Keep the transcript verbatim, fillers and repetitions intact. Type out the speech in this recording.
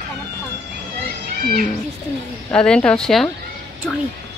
అదేంటి అవశ్య?